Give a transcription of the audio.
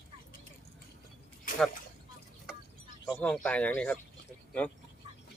ครับ เขาฮ้องปลาหยังนี่ครับ เนาะ